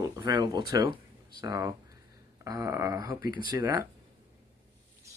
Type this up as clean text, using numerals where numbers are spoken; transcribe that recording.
Available too. So I hope you can see that.